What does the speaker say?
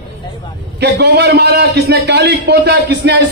कि गोबर मारा, किसने कालिख पोता, किसने।